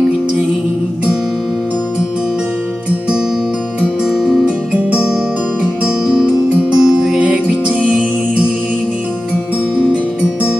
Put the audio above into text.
Gregory Dean. Gregory Dean.